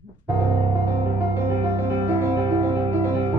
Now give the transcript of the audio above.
(no speech)